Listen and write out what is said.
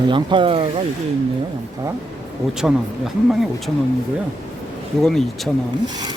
양파가 이게 있네요. 양파 5,000원. 한 망에 5,000원이고요. 요거는 2,000원.